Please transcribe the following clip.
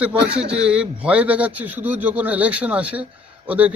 পারছি যে এই ভয় দেখাচ্ছে শুধু যখন ইলেকশন আসে ওদেরকে।